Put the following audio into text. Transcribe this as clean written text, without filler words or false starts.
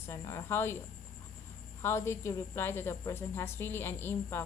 Or how did you reply to the person has really an impact.